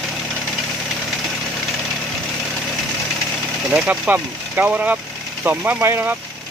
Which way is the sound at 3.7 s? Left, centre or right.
Centre.